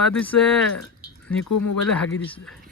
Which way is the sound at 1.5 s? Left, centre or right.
Left.